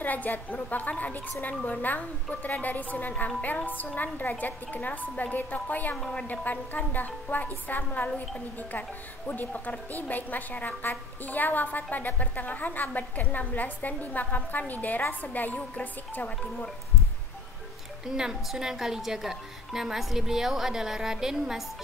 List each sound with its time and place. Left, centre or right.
0.0 s a woman's voice: left
9.3 s a woman's voice: left
18.0 s speech: centre